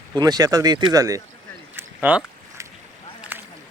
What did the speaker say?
पूर्ण शेतात रेती झाले. हां.